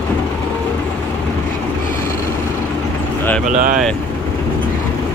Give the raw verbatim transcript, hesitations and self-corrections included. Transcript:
เลยมาเลย